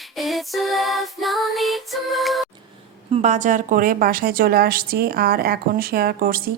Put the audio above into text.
It's love, no need to move. বাজার করে বাসায় চলে আসছি আর এখন শেয়ার করছি।